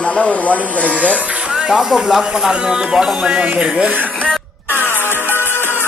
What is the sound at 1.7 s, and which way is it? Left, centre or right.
Speech, centre.